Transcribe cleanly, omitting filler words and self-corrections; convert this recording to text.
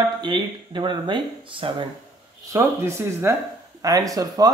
8 divided by 7. So this is the answer for.